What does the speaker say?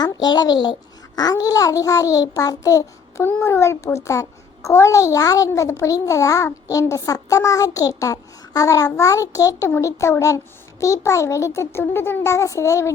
எழவில்லை. ஆங்கில அதிகாரியை பார்த்து புன்முறுவல் பூத்தார். கோழை யார் என்பது புரிந்ததா என்று சப்தமாக கேட்டார். அவர் அவ்வாறு கேட்டு முடித்தவுடன் பீப்பாய் வெடித்து துண்டு துண்டாக சிதறிவிடும்.